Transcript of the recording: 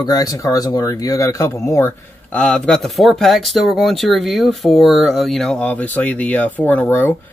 Gragson cards I'm going to review. I got a couple more. I've got the 4-pack still we're going to review for, you know, obviously the 4 in a row.